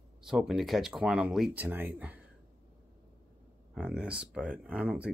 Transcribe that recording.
Was hoping to catch Quantum Leap tonight on this, but I don't think.